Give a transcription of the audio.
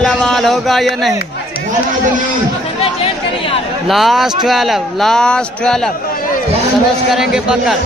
वाल होगा या नहीं? Last 12, last 12 service करेंगे पकड़।